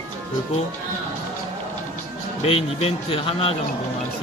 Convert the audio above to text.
그리고 메인 이벤트 하나 정도만.